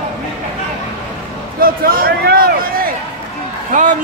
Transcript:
Go, Tom. There you go. Tom.